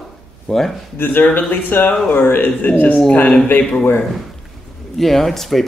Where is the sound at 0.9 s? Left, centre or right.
Left.